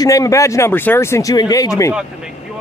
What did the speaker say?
Your name and badge number, sir, since you engaged me.